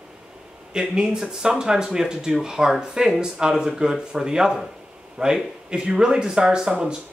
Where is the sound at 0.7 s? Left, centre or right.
Right.